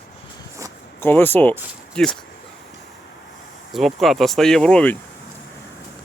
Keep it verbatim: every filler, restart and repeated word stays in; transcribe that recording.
Колесо, диск з бобката стає вровень.